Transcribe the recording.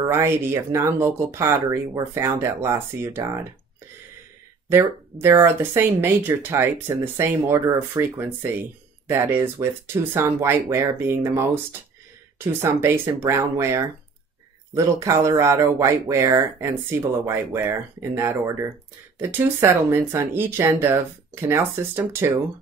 Variety of non-local pottery were found at La Ciudad. There are the same major types in the same order of frequency, that is, with Tucson whiteware being the most, Tucson Basin brownware, Little Colorado whiteware, and Cibola whiteware in that order. The two settlements on each end of Canal System 2,